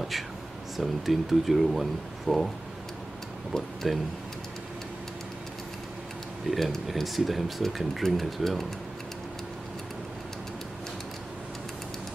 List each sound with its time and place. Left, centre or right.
0.7 s speech: centre
3.5 s speech: centre
6.5 s speech: centre